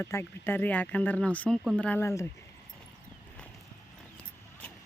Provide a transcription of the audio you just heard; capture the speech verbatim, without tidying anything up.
ಹಾಕ್ಬಿಟ್ಟಾರ್ರಿ. ಯಾಕಂದ್ರೆ ನಾವು ಸುಮ್ಮ ಕುಂದ್ರಲ್ಲಲ್ರಿ.